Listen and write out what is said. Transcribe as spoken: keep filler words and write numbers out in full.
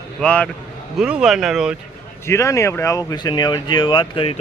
વાર ગુરુવારના રોજ જીરાની આપણે આવક વિશેની આપણે જે વાત કરી.